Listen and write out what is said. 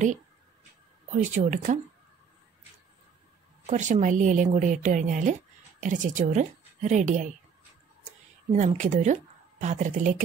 ഒഴിച്ചു കൊടുക്കാം. കുറച്ച് മല്ലിയിലയും കൂടി ഇട്ട് കഴിഞ്ഞാൽ ഇറച്ചിച്ചോറ് റെഡിയായി. ഇനി നമുക്കിതൊരു പാത്രത്തിലേക്ക്